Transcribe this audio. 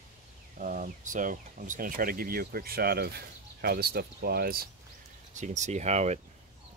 So I'm just going to try to give you a quick shot of how this stuff applies so you can see how it